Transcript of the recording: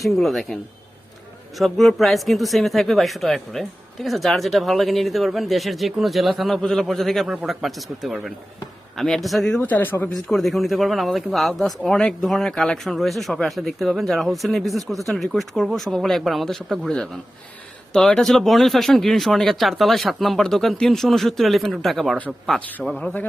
গুলো দেখেন, সবগুলোর প্রাইস কিন্তু সেমই থাকবে 2200 টাকা করে, ঠিক আছে? যার যেটা ভালো লাগে নিয়ে নিতে পারবেন। দেশের যে কোনো জেলা, থানা, উপজেলা পর্যায় থেকে আপনারা প্রোডাক্ট পারচেস করতে পারবেন। আমি অ্যাড্রেসটা দিয়ে দেবো, চাইলে শপে ভিজিট করে দেখেও নিতে পারবেন। আমাদের কিন্তু আলাদা অনেক ধরনের কালেকশন রয়েছে, শপে আসলে দেখতে পাবেন। যারা হোলসেল নিয়ে বিজনেস করতে চান, রিকোয়েস্ট করবো সম্ভব হলে একবার আমাদের শপটা ঘুরে যাবেন। তো এটা ছিল বর্নিল ফ্যাশন, গ্রিন স্বর্ণিকা, চারতলায় 7 নম্বর দোকান, 369 এলিফেন্ট রোড, ঢাকা 1205। সবাই ভালো থাকেন।